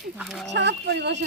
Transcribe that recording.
সাত পরিবেশন।